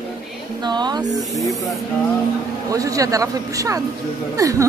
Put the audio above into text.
Nossa. Hoje o dia dela foi puxado.